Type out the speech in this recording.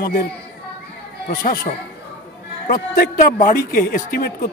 আমাদের প্রশাসক প্রত্যেকটা বাড়িকে এস্টিমেট।